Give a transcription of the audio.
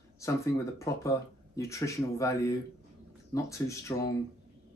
Something with a proper nutritional value, not too strong.